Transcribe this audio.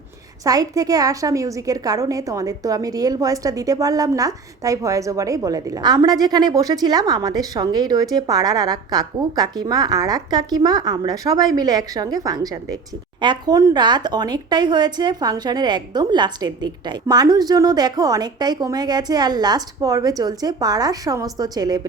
Side থেকে আসা মিউজিকের কারণে তোমাদের তো আমি রিয়েল ভয়েসটা দিতে পারলাম না, তাই ভয়েস ওভারেই বলে দিলাম। আমরা যেখানে বসেছিলাম আমাদের সঙ্গেই রয়েছে পাড়ার আর এক কাকু কাকিমা, আর এক কাকিমা, আমরা সবাই মিলে একসঙ্গে ফাংশন দেখছি। এখন রাত অনেকটাই হয়েছে, ফাংশনের একদম লাস্টের দিকটায়। মানুষজনও দেখো অনেকটাই কমে গেছে, আর লাস্ট পর্বে চলছে পাড়ার সমস্ত ছেলে।